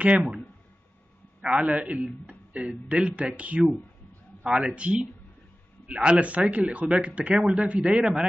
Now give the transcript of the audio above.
تكامل على ال delta Q على T على ال cycle. خد بالك التكامل ده في دايرة معناه.